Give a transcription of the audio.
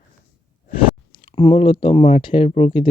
মূলত মাঠের প্রকৃতি।